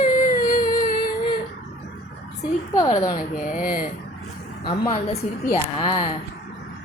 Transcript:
சிரிப்பா வருது உனக்கு? அம்மா இருந்தால் சிரிப்பியா?